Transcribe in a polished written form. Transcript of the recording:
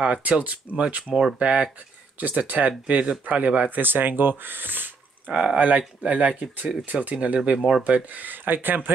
Tilts much more back, just a tad bit, probably about this angle. I like it tilting a little bit more, but I